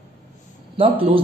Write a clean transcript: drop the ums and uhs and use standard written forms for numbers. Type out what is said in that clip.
Now close.